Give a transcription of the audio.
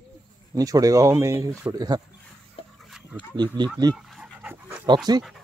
नहीं छोड़ेगा वो, मैं ही छोड़ेगा। Please please please Roxy.